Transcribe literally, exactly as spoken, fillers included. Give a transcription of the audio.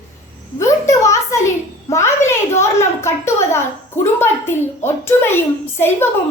வீட்டு வாசலில் மாவிலை தோரணம் கட்டுவதால் குடும்பத்தில் ஒற்றுமையும் செல்வமும்.